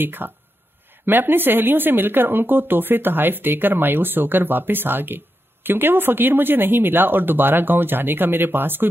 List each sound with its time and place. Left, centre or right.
0.0 s speech: right